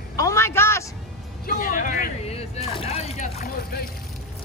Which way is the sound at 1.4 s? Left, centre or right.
Left.